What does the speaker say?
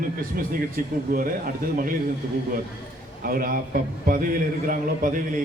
Christmas நிகழ்ச்சி கூப்பிடுவார், அடுத்தது மகளிர் தினத்தை கூப்பிடுவார். அவர் பதவியில் இருக்கிறாங்களோ பதவியில்.